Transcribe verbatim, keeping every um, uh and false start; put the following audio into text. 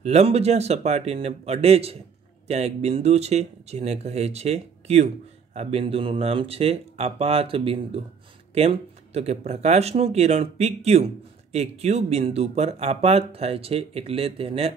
લંબ જ્યાં સપાટીને અડે છે ત્યાં એક બિંદુ છે જેને કહે છે ક્યુ. આ બિંદુનું નામ છે આપાત બિંદુ. કેમ? તો કે પ્રકાશનું કિરણ પીક્યુ એ ક્યુ બિંદુ પર આપાત થાય છે એટલે તેને.